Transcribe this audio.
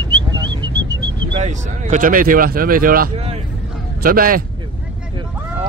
預備，佢準備跳啦，準備跳啦，準備。